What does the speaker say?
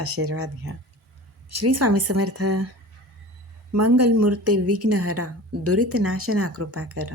आशीर्वाद घ्या. श्री स्वामी समर्थ. मंगलमूर्ती विघ्नहरा, दुरितनाशना कृपा करा.